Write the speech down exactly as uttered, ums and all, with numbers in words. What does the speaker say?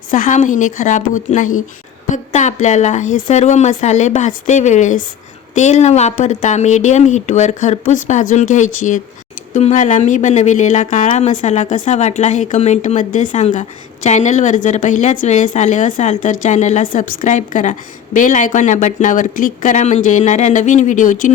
सहा महिने खराब होत नाही. फक्त आपल्याला हे सर्व मसाले भाजते वेळेस तेल न वापरता मीडियम हीटवर खरपूस भाजून घ्यायची आहेत. तुम्हाला मी बनविलेला काळा मसाला कसा वाटला हे कमेंटमध्ये सांगा. चॅनलवर जर पहिल्याच वेळेस आले असाल तर चॅनलला सबस्क्राईब करा. बेल आयकॉन या बटनावर क्लिक करा, म्हणजे येणाऱ्या नवीन व्हिडिओची.